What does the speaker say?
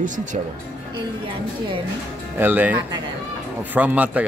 Each other. Eliane Jen. Elaine Matagalpa. From Matagalpa.